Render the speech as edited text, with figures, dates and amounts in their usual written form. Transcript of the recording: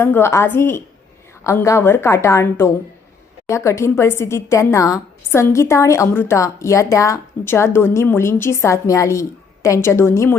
आजही अंगावर काटा आणतो. या कठीण परिस्थितीत त्यांना संगीता आणि अमृता या त्यांच्या दोन्ही मुलींची साथ मिळाली. त्यांच्या दोन्ही.